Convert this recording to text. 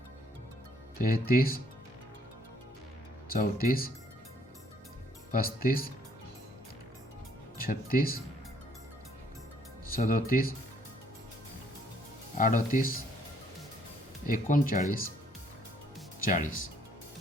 33, 34, 35, 36, 37, 38, 39, 40.